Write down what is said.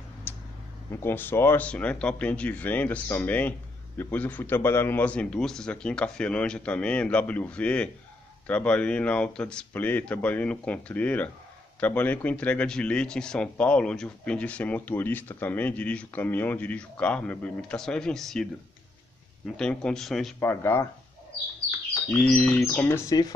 Num consórcio, né? Então aprendi vendas também. Depois eu fui trabalhar em umas indústrias aqui em Cafelândia também, WV. Trabalhei na Alta Display, trabalhei no Contreira. Trabalhei com entrega de leite em São Paulo, onde eu aprendi a ser motorista também, dirijo caminhão, dirijo carro, minha habilitação é vencida. Não tenho condições de pagar. E comecei a